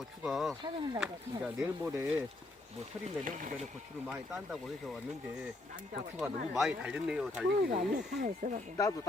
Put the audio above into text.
고추가 이제 내일 모레 뭐 서리 내려오기 전에 고추를 많이 딴다고 해서 왔는데 고추가 너무 많이 달렸네요. 달리기는. 따도.